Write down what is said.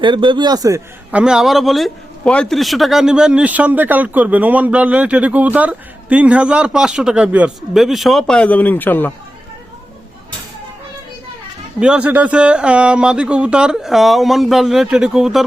এর বেবি আছে। আমি আবারও বলি, 3500 টাকা নেবেন, নিঃসন্দেহে কালেক্ট করবেন। ওমান ব্লাড লাইনের টেডি কবুতর 3500 টাকা বিয়ার্স, বেবি সহ পাওয়া যাবেন ইনশাল্লাহ। বিয়ার্স, এটা হচ্ছে মাদি কবুতর, ওমান ব্লাড লাইনের টেডি কবুতর।